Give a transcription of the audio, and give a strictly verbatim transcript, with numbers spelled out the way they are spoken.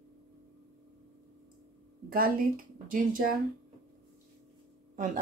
Garlic, ginger, and